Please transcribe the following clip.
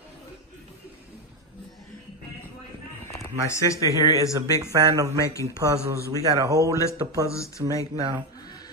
My sister here is a big fan of making puzzles. We got a whole list of puzzles to make now.